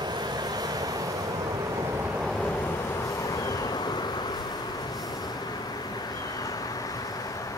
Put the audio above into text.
(no speech)